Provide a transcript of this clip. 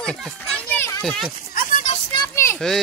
Hey.